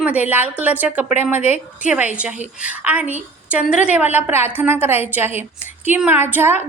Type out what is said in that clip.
मध्ये लाल कलरच्या कपड्यामध्ये ठेवायचे आहे आणि चंद्रदेवाला प्रार्थना करायची आहे की माझ्या.